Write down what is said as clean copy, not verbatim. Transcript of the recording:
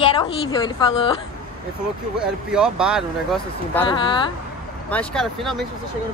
E era horrível, ele falou. Ele falou que era o pior bar, um negócio assim, um bar horrível. Mas, cara, finalmente você chegou no